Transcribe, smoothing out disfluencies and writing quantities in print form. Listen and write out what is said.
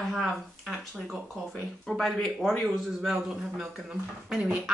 I have actually got coffee. Oh, by the way, Oreos as well don't have milk in them. Anyway,